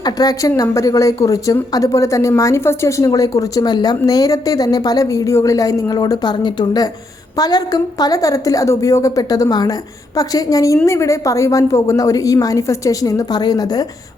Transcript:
Attraction നമ്പറുകളെക്കുറിച്ചും അതുപോലെ തന്നെ മാനിഫെസ്റ്റേഷനുകളെക്കുറിച്ചുമെല്ലാം നേരത്തെ തന്നെ പല വീഡിയോകളിലായി നിങ്ങളോട് പറഞ്ഞിട്ടുണ്ട്. പലർക്കും പലതരത്തിൽ അത് ഉപയോഗപ്പെട്ടതുമാണ്. പക്ഷേ ഞാൻ ഇന്നിവിടെ പറയുവാൻ പോകുന്ന ഈ മാനിഫെസ്റ്റേഷൻ എന്ന് പറയുന്നത്